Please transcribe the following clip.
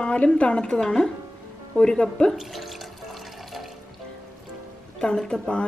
പാലും തണുത്തതാണ്. 1 കപ്പ് തണുത്ത പാൽ.